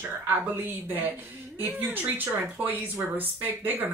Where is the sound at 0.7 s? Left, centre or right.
Right.